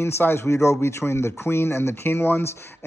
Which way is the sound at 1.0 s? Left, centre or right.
Left.